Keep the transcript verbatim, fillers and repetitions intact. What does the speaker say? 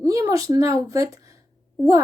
Ni môż nawet.